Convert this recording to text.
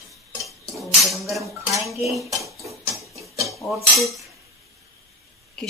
तो गरम गरम खाएंगे। और सिर्फ।